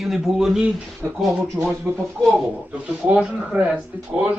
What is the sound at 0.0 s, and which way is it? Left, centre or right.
Speech, centre.